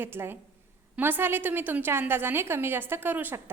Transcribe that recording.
घेतला आहे. मसाले तुम्ही तुमच्या अंदाजाने कमी जास्त करू शकता.